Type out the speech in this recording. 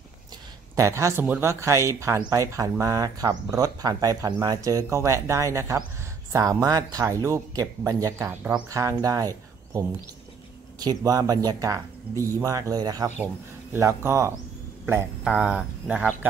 แต่ถ้าสมมุติว่าใครผ่านไปผ่านมาขับรถผ่านไปผ่านมาเจอก็แวะได้นะครับ สามารถถ่ายรูปเก็บบรรยากาศรอบข้างได้ ผม คิดว่าบรรยากาศดีมากเลยนะครับผม แล้วก็แปลกตานะครับ